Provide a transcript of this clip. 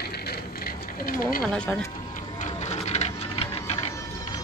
Muốn mà nó rồi nè.